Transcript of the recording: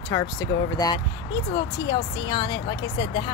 Tarps to go over that. Needs a little TLC on it. Like I said, the